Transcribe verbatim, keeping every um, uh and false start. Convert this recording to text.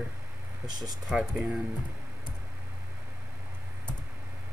Let's just type in.